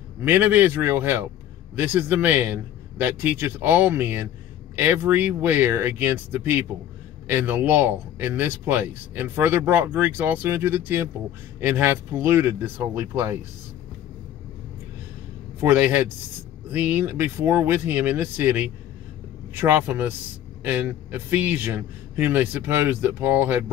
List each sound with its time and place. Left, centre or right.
0.2 s speech: centre
15.6 s speech: centre